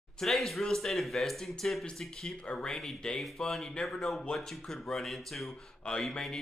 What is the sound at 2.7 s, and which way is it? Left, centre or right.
Speech, centre.